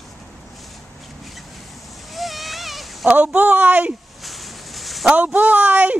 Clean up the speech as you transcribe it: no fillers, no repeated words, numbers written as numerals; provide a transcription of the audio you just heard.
Oh boy! Oh boy!